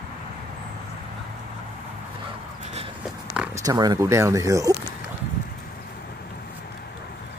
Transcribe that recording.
This time we're going to go down the hill.